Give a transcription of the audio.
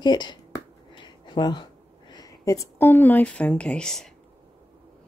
Well, it's on my phone case.